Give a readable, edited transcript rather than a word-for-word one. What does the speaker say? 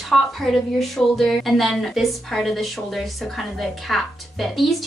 Top part of your shoulder, and then this part of the shoulder, so kind of the capped bit. These